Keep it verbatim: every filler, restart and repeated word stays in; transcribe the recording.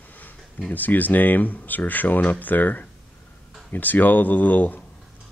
You can see his name sort of showing up there. You can see all the little